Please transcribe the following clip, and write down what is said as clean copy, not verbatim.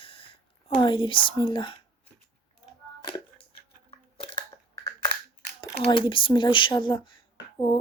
Haydi bismillah. Haydi bismillah inşallah. O.